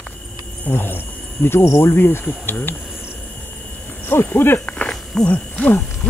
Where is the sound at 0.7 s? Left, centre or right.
Left.